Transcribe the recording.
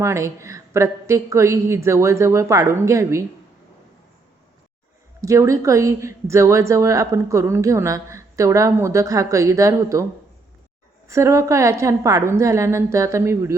प्रत्येक कळी ही जवळजवळ पाडून घ्यावी. जेवढी कळी जवळजवळ आपण करून घेऊ ना तेवढा मोदक हा कळीदार होतो. सर्व कळ्या छान पाडून झाल्यानंतर आता मी व्हिडिओ.